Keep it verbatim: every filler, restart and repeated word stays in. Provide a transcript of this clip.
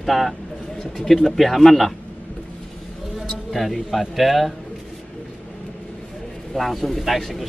Kita sedikit lebih aman lah daripada langsung kita eksekusi.